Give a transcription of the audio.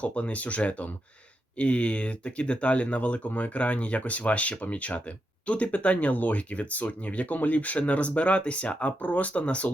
Захоплений сюжетом. І такі деталі на великому екрані якось важче помічати. Тут і питання логіки відсутні, в якому ліпше не розбиратися, а просто насолоджуватися.